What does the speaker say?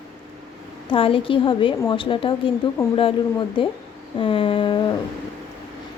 তাহলে কি হবে, মশলাটাও কিন্তু কুমড়ো আলুর মধ্যে।